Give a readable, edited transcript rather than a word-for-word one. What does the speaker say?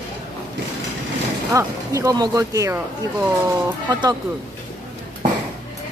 아, 이거 먹을게요. 이거 호떡.